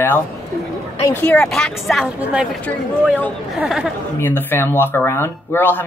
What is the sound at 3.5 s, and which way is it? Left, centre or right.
Speech, centre.